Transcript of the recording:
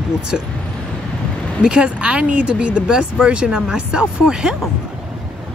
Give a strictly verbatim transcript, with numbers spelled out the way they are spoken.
To. Because I need to be the best version of myself for him.